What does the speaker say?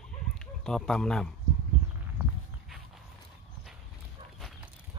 ต่อปั๊มน้ำ